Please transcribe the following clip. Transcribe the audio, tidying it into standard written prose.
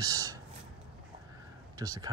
Just a